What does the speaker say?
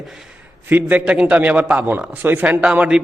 ফিডব্যাকটা কিন্তু আমি আবার পাবো না। সো এই ফ্যানটা আমার।